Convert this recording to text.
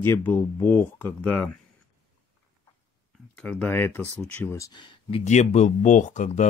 Где был Бог, когда это случилось? Где был Бог, когда